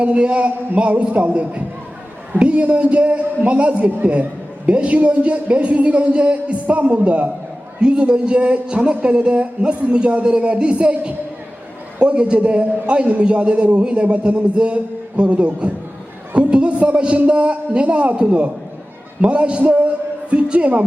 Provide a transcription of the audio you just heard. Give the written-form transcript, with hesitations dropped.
Saldırıya maruz kaldık. 1000 yıl önce Malazgirt'te, 500 yıl önce İstanbul'da, 100 yıl önce Çanakkale'de nasıl mücadele verdiysek, o gecede aynı mücadele ruhuyla vatanımızı koruduk. Kurtuluş Savaşı'nda Nene Hatun'u, Maraşlı Sütçü İmam.